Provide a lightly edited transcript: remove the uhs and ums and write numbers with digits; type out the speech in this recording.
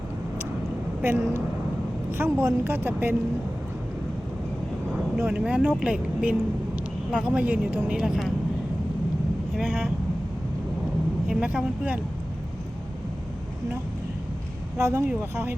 เป็น ข้างบนก็จะเป็น โน่นเห็นไหมนกเหล็กบิน เราก็มายืนอยู่ตรงนี้แหละค่ะ เห็นไหมคะ เห็นไหมคะเพื่อนๆเนาะ เราต้องอยู่กับเขาให้